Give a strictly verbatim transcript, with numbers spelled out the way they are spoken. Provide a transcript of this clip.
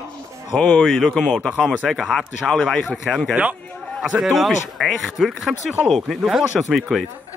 Hoi, schau mal, da kann man sagen, hart ist alle weicher Kern, gell? Ja. genau. Also Du bist echt wirklich ein Psychologe, nicht nur Vorstandsmitglied.